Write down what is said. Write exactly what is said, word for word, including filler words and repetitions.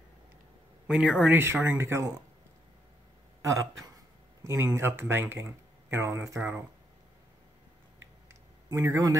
When you're already starting to go up, meaning up the banking, get on the throttle. When you're going